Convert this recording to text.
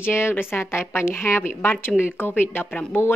យើងដោយសារតែបញ្ហាវិបត្តិជំងឺ Covid-19។